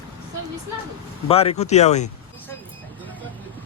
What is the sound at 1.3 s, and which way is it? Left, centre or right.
Speech, centre.